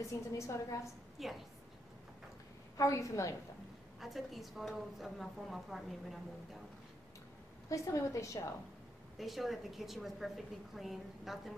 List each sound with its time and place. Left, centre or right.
0.1 s a woman's voice: left
1.2 s a woman's voice: centre
2.8 s a woman's voice: left
4.0 s a woman's voice: centre
7.7 s a woman's voice: left
9.2 s a woman's voice: centre